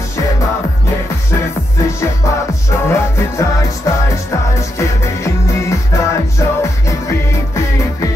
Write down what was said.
Siema, niech wszyscy się patrzą. A ty tańcz, tańcz, tańcz, kiedy inni tańczą. I pij, pij, pij.